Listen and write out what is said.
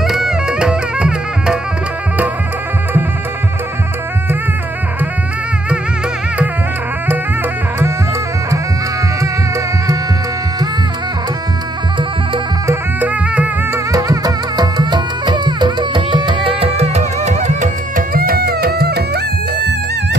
(no speech)